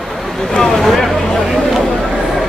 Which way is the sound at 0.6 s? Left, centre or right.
Centre.